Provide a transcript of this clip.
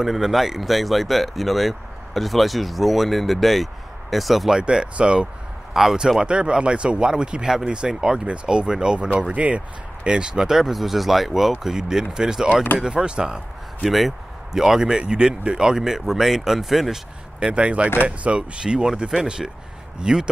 The night and things like that. You know what I mean? I just feel like she was ruining the day and stuff like that. So I would tell my therapist, I was like, so why do we keep having these same arguments over and over and over again? And my therapist was just like, well, because you didn't finish the argument the first time. You know what I mean? The argument remained unfinished and things like that. So she wanted to finish it. You